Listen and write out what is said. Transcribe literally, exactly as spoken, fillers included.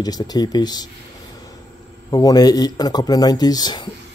Just a T-piece, a one eighty and a couple of nineties.